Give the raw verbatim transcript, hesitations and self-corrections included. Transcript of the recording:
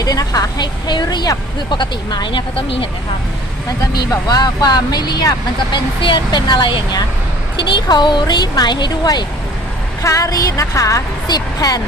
ด้วยนะคะ ให้ให้เรียบคือปกติไม้เนี่ยเขาจะมีเห็นไหมคะ มันจะมีแบบว่าความไม่เรียบ มันจะเป็นเสี้ยนเป็นอะไรอย่างเงี้ย ที่นี่เขารีดไม้ให้ด้วย ค่ารีดนะคะ สิบ แผ่น